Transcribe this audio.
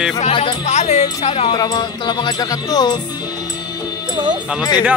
Telah mengajarkan tools. Kalau tidak.